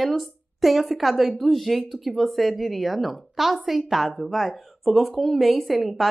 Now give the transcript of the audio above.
Menos tenha ficado aí do jeito que você diria. Não, tá aceitável, vai. O fogão ficou um mês sem limpar.